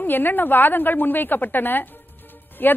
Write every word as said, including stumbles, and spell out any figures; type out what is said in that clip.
என்னென்ன வாதங்கள் முன்வைக்கப்பட்டன?